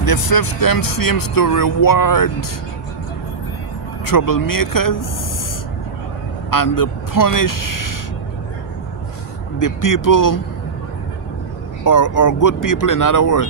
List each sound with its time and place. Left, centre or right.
0.0 s speech: left
4.0 s speech: left
6.5 s speech: left
9.6 s speech: left
11.8 s speech: left